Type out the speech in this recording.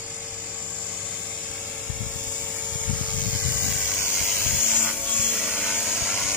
(no speech)